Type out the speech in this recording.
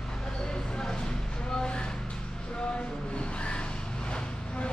Troy. Troy.